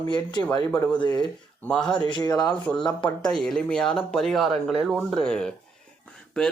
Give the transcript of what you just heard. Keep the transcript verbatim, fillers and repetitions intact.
ஏற்றி வழிபடுவது மகரிஷிகளால் சொல்லப்பட்ட எளிமையான பரிகாரங்களில் ஒன்று.